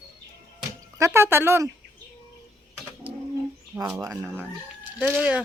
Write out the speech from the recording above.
Katatalon. Wawa naman. Dali ah.